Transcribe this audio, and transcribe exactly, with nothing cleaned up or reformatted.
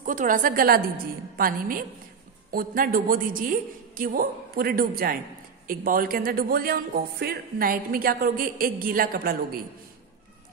को थोड़ा सा गला दीजिए, पानी में उतना डुबो दीजिए कि वो पूरे डूब जाएं। एक बाउल के अंदर डुबो लिया उनको। फिर नाइट में क्या करोगे, एक गीला कपड़ा लोगे।